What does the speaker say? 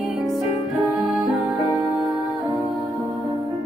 To come.